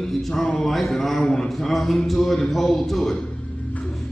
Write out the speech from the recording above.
Eternal life, and I want to cling to it and hold to it.